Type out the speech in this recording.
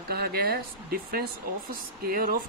कहा गया है? Difference of square of